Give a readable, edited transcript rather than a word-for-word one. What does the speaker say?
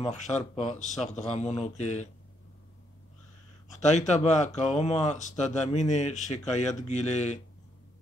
محشر په سخت غمونو کې. خدای ته به کومه ستا د مینې شکایت ګیلې.